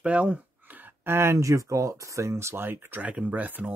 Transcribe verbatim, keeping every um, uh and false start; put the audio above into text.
Spell, and you've got things like Dragon Breath and all.